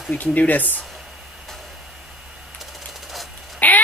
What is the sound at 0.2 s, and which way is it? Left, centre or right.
Speech, left.